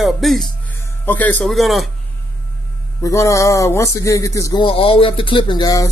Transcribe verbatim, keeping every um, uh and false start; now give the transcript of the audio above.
A beast. Okay, so we're gonna we're gonna uh, once again get this going all the way up to clipping, guys.